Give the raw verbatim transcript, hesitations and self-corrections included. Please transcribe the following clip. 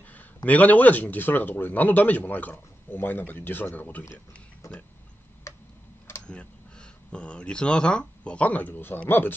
メガネ親父にディスられたところで何のダメージもないから。お前なんかにディスられたことで。ね。ね。うん、リスナーさんわかんないけどさ、まあ別。